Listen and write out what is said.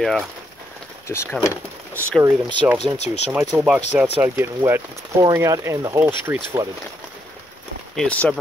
just kind of scurry themselves into. So my toolbox is outside getting wet. It's pouring out and the whole street's flooded. Need a submarine.